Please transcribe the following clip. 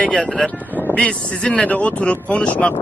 Geldiler. Biz sizinle de oturup konuşmak.